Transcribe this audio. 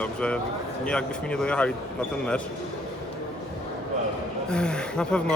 Dobrze, nie jakbyśmy nie dojechali na ten mecz. Na pewno.